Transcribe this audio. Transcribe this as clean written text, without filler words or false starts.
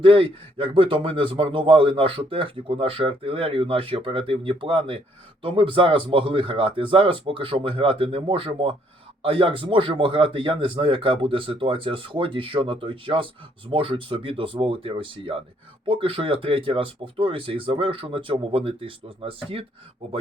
Людей, якби то ми не змарнували нашу техніку, нашу артилерію, наші оперативні плани, то ми б зараз могли грати. Зараз поки що ми грати не можемо. А як зможемо грати, я не знаю, яка буде ситуація в Сході, що на той час зможуть собі дозволити росіяни. Поки що я третій раз повторюся і завершу на цьому. Вони тиснуть на схід, бо